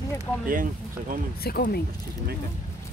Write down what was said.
Bien, se comen. Se comen. Chichimecas.